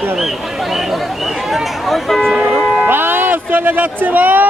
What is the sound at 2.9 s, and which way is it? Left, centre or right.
Speech, right.